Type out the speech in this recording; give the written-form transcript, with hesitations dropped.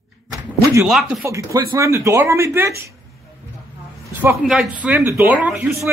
Would you lock the fuck? You quit slam the door on me, bitch? This fucking guy slammed the door on me? You slammed.